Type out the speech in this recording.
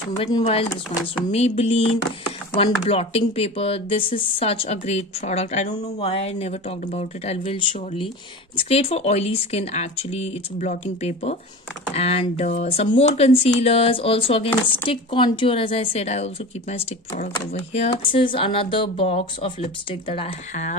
From Wet n Wild, this one is from Maybelline. One blotting paper. This is such a great product. I don't know why I never talked about it. I will surely. It's great for oily skin actually. It's a blotting paper. And some more concealers. Also again stick contour. As I said, I also keep my stick products over here. This is another box of lipstick that I have.